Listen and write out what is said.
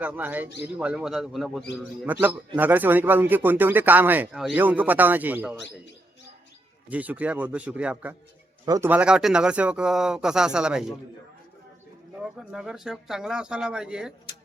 करना है, ये भी मालूम होना बहुत जरूरी है। मतलब नगर सेवक होने के बाद उनके कौन से काम है, हाँ, ये उनको पता होना चाहिए। पता होना चाहिए। जी, शुक्रिया, बहुत बहुत शुक्रिया आपका। भाऊ, तुम्हाला काय वाटते, नगरसेवक कसा असायला पाहिजे? नगरसेवक चांगला असायला पाहिजे।